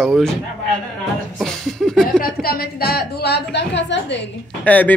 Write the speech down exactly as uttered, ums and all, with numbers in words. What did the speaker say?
Hoje. Trabalha nada, pessoal. É praticamente da, do lado da casa dele. É, bem.